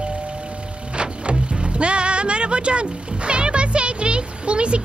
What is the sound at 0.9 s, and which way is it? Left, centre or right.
Music, right.